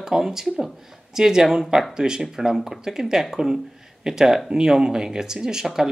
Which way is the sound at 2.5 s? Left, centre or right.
Centre.